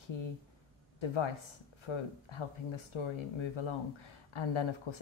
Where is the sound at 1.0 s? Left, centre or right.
Left.